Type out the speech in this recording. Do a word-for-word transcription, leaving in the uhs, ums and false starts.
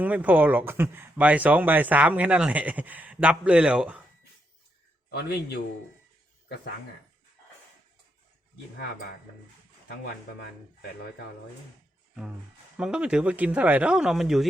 ไม่พอหรอก บ่ายสองบ่ายสามแค่นั้นแหละ ดับเลยแล้ว ตอนวิ่งอยู่กระสังอ่ะ ยี่ห้าบาทมันทั้งวันประมาณแปดร้อยเก้าร้อย อืมมันก็ไม่ถือว่ากินเท่าไหร่หรอกเนาะมันอยู่ที่